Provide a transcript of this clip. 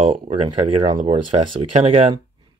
We're going to try to get her on the board as fast as we can again.